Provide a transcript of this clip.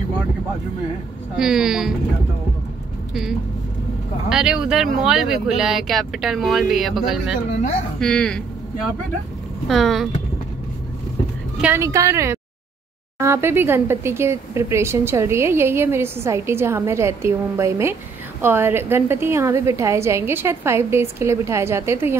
Mart के बाजू में है, सारा सामान मिल जाता होगा। अरे उधर मॉल भी खुला है, कैपिटल मॉल भी है बगल में। यहाँ पे ना? हाँ, क्या निकाल रहे हैं? यहाँ पे भी गणपति की प्रिपरेशन चल रही है। यही है मेरी सोसाइटी जहाँ मैं रहती हूँ मुंबई में, और गणपति यहाँ पे बिठाए जाएंगे, शायद 5 डेज़ के लिए बिठाए जाते हैं। तो